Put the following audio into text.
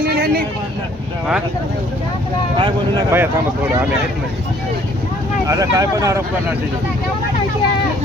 हा? काय बोलू नका. बाया थांबा थोडं, आम्ही आहेत ना. आता काय पण आरोप करणार ते.